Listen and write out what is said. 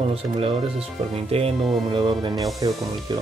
Con los emuladores de Super Nintendo, emulador de Neo Geo como lo quiero.